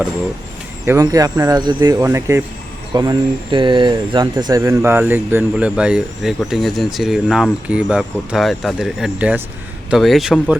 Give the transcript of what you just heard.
পারবো। এবং কি আপনারা যদি অনেকেই কমেন্টে জানতে চাইবেন বা লিখবেন বলে ভাই রেকর্ডিং এজেন্সির নাম কি বা কোথায় তাদের অ্যাড্রেস, তবে এই সম্পর্কে।